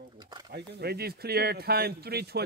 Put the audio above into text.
Range is clear. Time 3:20.